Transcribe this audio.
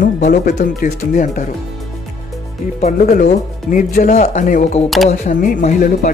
బలోపేతం చేస్తుంది అంటారు. ఈ పండుగలో నిర్జల అనే ఒక ఉపవాసాన్ని మహిళలు.